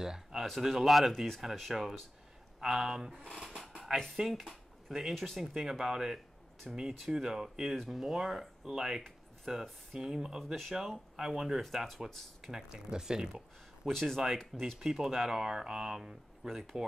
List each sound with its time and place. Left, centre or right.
0.0 s a sound: centre
0.6 s speech: centre
3.5 s a sound: centre
4.2 s speech: centre
10.4 s speech: centre
10.8 s speech: centre
13.8 s speech: centre
14.8 s speech: centre
16.4 s speech: centre